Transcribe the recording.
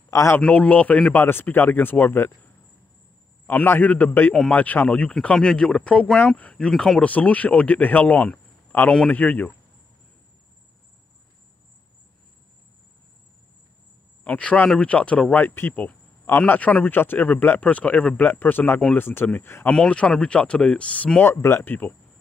I have no love for anybody to speak out against Warvet. I'm not here to debate on my channel. You can come here and get with a program. You can come with a solution or get the hell on. I don't want to hear you. I'm trying to reach out to the right people. I'm not trying to reach out to every black person because every black person not going to listen to me. I'm only trying to reach out to the smart black people.